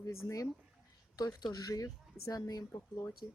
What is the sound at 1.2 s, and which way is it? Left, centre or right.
Speech, left.